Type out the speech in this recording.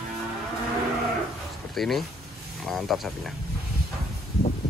Seperti ini, mantap sapinya.